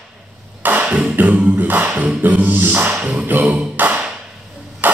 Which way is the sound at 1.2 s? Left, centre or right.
Right.